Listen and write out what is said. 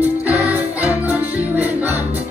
A taką siłę ma.